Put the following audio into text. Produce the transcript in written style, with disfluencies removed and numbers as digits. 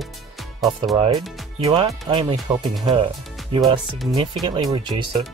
off the road, you aren't only helping her, you are significantly reducing.